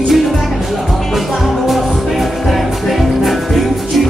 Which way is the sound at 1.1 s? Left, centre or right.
Centre.